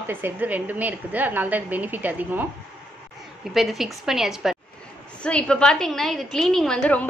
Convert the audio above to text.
பிசைறது ரெண்டுமே இருக்குது. அதனால தான் இது பெனிஃபிட் அதிகம். இப்போ இது ஃபிக்ஸ் பண்ணியாச்சு பாரு. ஸோ இப்போ பார்த்தீங்கன்னா இது க்ளீனிங் வந்து ரொம்ப